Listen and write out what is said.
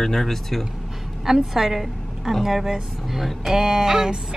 You're nervous too. I'm excited. I'm nervous. All right. And